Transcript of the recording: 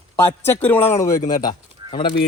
പച്ചക്കുരുമുളകാണ് ഉപയോഗിക്കുന്നത് കേട്ടാ. നമ്മുടെ.